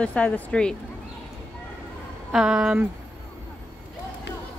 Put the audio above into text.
Side of the street.